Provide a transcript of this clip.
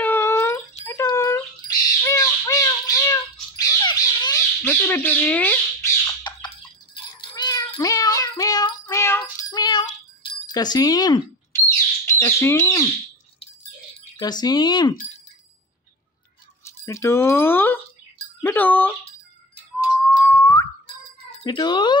Mittu Mittu रे। म्याऊ म्याऊ म्याऊ म्याऊ। कसीम कसीम कसीम। मिट्टू मिट्टू मिट्टू।